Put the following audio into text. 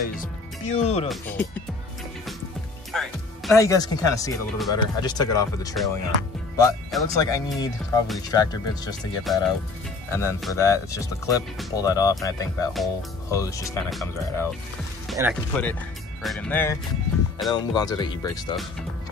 Is beautiful. All right, now you guys can kind of see it a little bit better. I just took it off of the trailing arm, but it looks like I need probably extractor bits just to get that out. And then for that, it's just a clip, pull that off, and I think that whole hose just kind of comes right out. And I can put it right in there, and then we'll move on to the eBrake stuff.